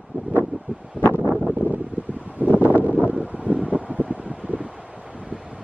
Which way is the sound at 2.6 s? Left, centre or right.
Right.